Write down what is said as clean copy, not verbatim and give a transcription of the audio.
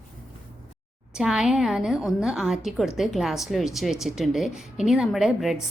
ചായ ഞാൻ ഒന്ന് ആറ്റിക്കൊടുത്ത് ഗ്ലാസ്സിലൊഴിച്ച് വെച്ചിട്ടുണ്ട്. ഇനി നമ്മുടെ ബ്രെഡ്